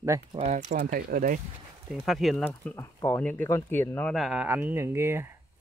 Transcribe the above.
Đây, và các bạn thấy ở đây thì phát hiện là có những cái con kiến nó đã ăn những cái.